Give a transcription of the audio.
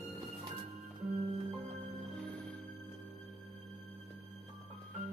(no speech)